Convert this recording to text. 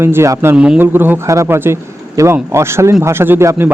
যে আপনার মঙ্গল গ্রহ খারাপ আছে এবং অশালীন ভাষা যদি আপনি।